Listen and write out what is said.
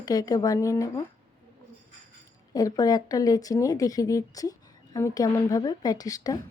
একে একে বানিয়ে নেব। এরপর একটা লেচি নিয়ে দেখিয়ে দিচ্ছি আমি কেমনভাবে প্যাটিসটা।